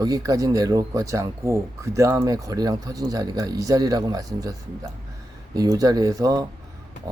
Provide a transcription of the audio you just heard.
여기까지 내려올 것 같지 않고 그 다음에 거래량 터진 자리가 이 자리라고 말씀드렸습니다. 이 자리에서.